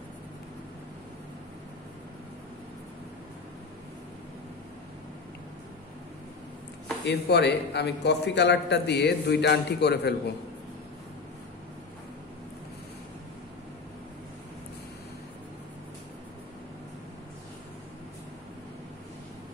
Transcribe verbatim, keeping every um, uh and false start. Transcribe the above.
এরপরে আমি কফি কালারটা দিয়ে দুইটা আংটি করে ফেলবো।